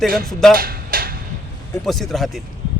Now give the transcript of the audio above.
सुद्धा उपस्थित राहतील.